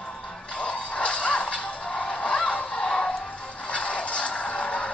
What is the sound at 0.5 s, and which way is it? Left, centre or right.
Music, left.